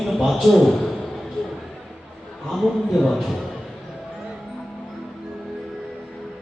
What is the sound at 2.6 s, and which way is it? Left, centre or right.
Speech, centre.